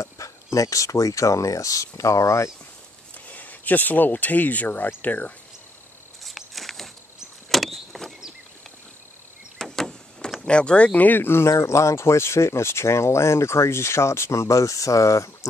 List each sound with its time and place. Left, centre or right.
0.0 s speech: left
3.3 s speech: left
6.2 s a sound: centre
7.5 s vehicle: centre
9.6 s vehicle: centre
10.4 s speech: left
11.1 s speech: left
11.5 s speech: left